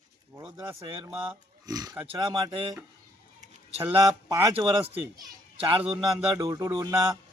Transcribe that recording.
વડોદરા શહેરમાં કચરા માટે છેલ્લા 5 વર્ષથી ચાર ઝોનના અંદર ડોર ટુ ડોરના.